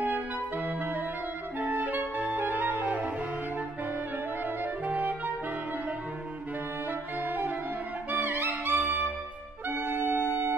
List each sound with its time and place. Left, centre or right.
0.7 s music: right
4.8 s clarinet: right
6.9 s music: right